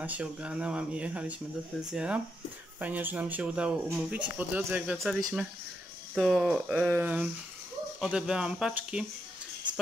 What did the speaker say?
Się ogarnęłam i jechaliśmy do fryzjera. Fajnie, że nam się udało umówić. I po drodze, jak wracaliśmy, to odebrałam paczki.